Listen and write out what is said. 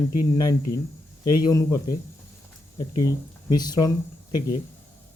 19 19 এই অনুপাতে একটি মিশ্রণ থেকে।